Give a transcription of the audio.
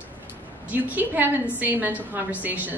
Do you keep having the same mental conversation?